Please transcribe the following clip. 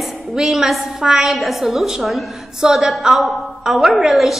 We must find a solution so that our relationship.